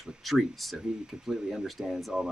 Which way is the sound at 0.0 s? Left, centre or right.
Centre.